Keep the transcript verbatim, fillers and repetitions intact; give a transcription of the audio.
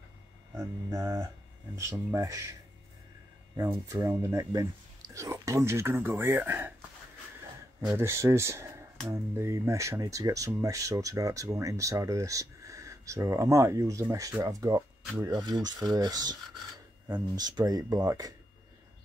and, uh, and some mesh round for round the neck bin. So plunger's gonna go here where this is, and the mesh, I need to get some mesh sorted out to go on the inside of this. So I might use the mesh that I've got, I've used for this, and spray it black.